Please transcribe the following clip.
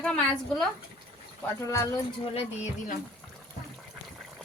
মাছগুলো পটল আলুর ঝোলে দিয়ে দিলাম।